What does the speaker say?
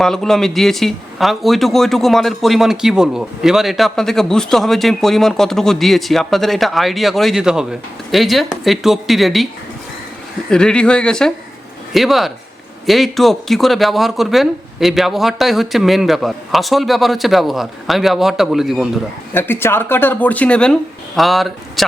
মালগুলো আমি দিয়েছি, আর ওইটুকু মালের পরিমাণ কি বলবো। এবার এটা আপনাদেরকে বুঝতে হবে যে আমি পরিমাণ কতটুকু দিয়েছি, আপনাদের এটা আইডিয়া করেই দিতে হবে। এই যে এই টোপটি রেডি হয়ে গেছে। এবার এই টোপ কি করে ব্যবহার করবেন, এই ব্যবহারটাই হচ্ছে মেন ব্যাপার, আসল ব্যাপার হচ্ছে ব্যবহার। আমি ব্যবহারটা বলে দিই বন্ধুরা। একটি 4 কাটার বড়শি নেবেন, আর